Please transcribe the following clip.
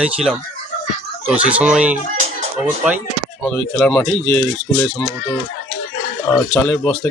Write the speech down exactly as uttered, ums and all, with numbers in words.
ছিলাম, তো সে সময় খবর পাই আমাদের ওই খেলার মাঠেই যে স্কুলে সম্ভবত আহ, চালের বস্তা।